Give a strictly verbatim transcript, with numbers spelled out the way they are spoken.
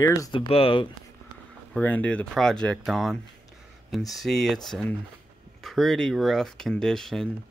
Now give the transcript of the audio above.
Here's the boat we're gonna do the project on. You can see it's in pretty rough condition.